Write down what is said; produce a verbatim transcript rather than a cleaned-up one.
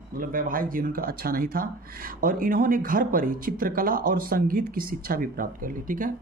मतलब वैवाहिक जीवन का अच्छा नहीं था। और इन्होंने घर पर ही चित्रकला और संगीत की शिक्षा भी प्राप्त कर ली, ठीक है।